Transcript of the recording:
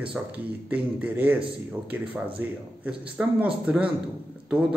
Pessoal que tem interesse ou quer fazer, estamos mostrando toda.